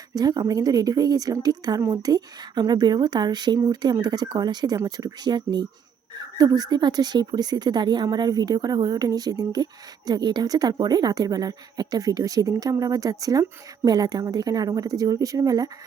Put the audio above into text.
যাই হোক, আমরা কিন্তু রেডি হয়ে গিয়েছিলাম, ঠিক তার মধ্যেই আমরা বেরোবো, তার সেই মুহূর্তে আমাদের কাছে কল আসে যে আমার ছোটো পিসি আর নেই। তো বুঝতেই পারছো সেই পরিস্থিতিতে দাঁড়িয়ে আমার আর ভিডিও করা হয়ে ওঠেনি সেদিনকে। যাক, এটা হচ্ছে তারপরে রাতের বেলার একটা ভিডিও। সেদিনকে আমরা আবার যাচ্ছিলাম মেলাতে, আমাদের এখানে আড়ংঘাটাতে যুগলকিশোর মেলা।